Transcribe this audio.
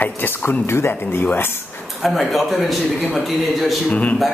I just couldn't do that in the US. And my daughter, when she became a teenager, she would come back.